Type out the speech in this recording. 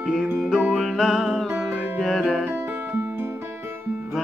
Indulna, gyere.